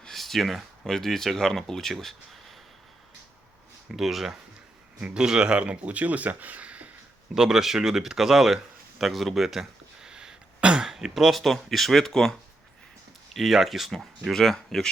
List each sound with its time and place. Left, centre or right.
0.0 s speech: centre
3.9 s speech: centre; by 6.9 s right
7.3 s speech: centre
9.0 s a sound: centre
10.8 s speech: centre